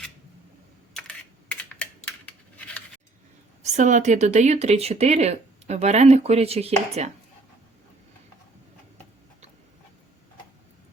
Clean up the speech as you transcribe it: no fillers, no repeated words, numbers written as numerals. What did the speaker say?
В салат я додаю 3-4 варених курячих яйця.